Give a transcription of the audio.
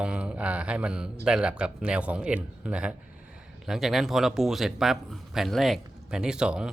ให้มันได้ระดับกับแนวของเอ็นนะฮะ หลังจากนั้นพอเราปูเสร็จปั๊บแผ่นแรกแผ่นที่ 2